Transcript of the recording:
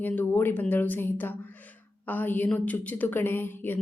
ಎಂದು ಓಡಿ ಬಂದಳು ಸಂಹಿತಾ. ಆ ಏನೋ ಚುಚ್ಚಿತು ಕಣೇ.